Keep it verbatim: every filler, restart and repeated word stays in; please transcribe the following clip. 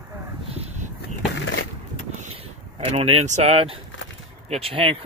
Right on the inside, you got your hand.